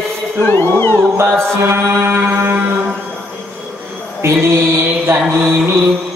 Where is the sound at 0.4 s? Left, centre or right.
Left.